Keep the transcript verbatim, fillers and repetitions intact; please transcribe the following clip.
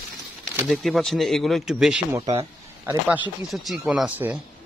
তো দেখতে পাচ্ছেন এগুলো একটু বেশি মোটা, আর এই পাশে কিছু চিকন আছে।